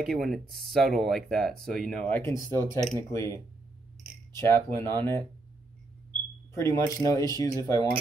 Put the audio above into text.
Like it when it's subtle like that, so you know I can still technically Chaplain on it. Pretty much no issues if I want.